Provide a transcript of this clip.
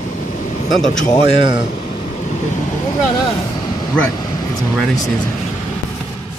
Not the chó, yeah. Red. It's a ready season.